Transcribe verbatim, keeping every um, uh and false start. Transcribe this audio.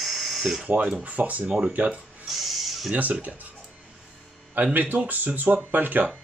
c'est le trois, et donc forcément le quatre, eh bien c'est le quatre. Admettons que ce ne soit pas le cas.